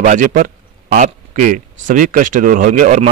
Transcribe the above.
दरवाजे पर आपके सभी कष्ट दूर होंगे और।